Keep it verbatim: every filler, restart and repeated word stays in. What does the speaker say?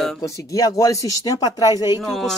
Consegui agora, esses tempos atrás aí, que eu consegui.